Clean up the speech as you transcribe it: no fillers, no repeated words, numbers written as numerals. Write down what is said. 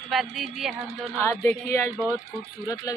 बात दीजिए हम दोनों। आज देखिए, आज बहुत खूबसूरत लग।